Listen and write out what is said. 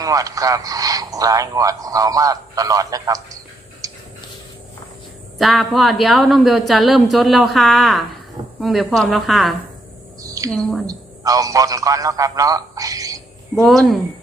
งวดครับ หลายงวดเอามาตลอดเลยครับ จ้าพ่อเดี๋ยวน้องเบลจะเริ่มจดแล้วค่ะ น้องเบลพร้อมแล้วค่ะ ยังวัน เอาบนก่อนเนาะครับเนาะ บน